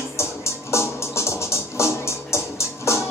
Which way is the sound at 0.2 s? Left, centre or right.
Left.